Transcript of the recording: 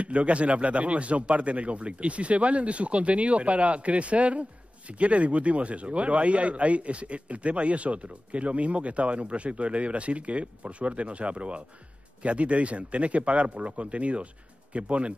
Lo que hacen las plataformas si son parte en el conflicto. Y si se valen de sus contenidos para crecer. Si quiere discutimos eso, pero ahí el tema ahí es otro, que es lo mismo que estaba en un proyecto de ley de Brasil que por suerte no se ha aprobado. Que a ti te dicen, tenés que pagar por los contenidos que ponen.